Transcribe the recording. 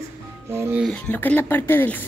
Lo que es la parte del